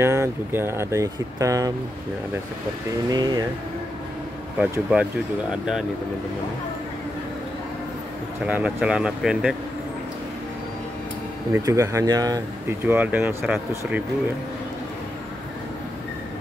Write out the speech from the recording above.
Juga ada yang hitam, ya, ada seperti ini ya. Baju-baju juga ada nih teman-teman ya. Celana-celana pendek. Ini juga hanya dijual dengan 100.000 ya.